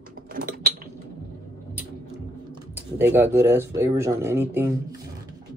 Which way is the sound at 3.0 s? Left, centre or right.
Centre.